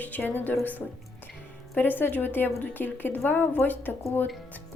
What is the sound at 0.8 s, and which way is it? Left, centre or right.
Speech, left.